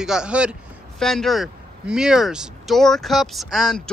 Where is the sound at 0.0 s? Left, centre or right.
Centre.